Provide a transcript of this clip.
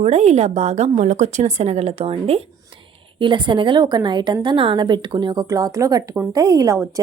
కూడా ఇలా బాగా మొలకొచ్చిన శనగలతో అండి. ఇలా శనగలు ఒక నైట్ అంతా నానబెట్టుకుని ఒక క్లాత్లో కట్టుకుంటే ఇలా వచ్చే.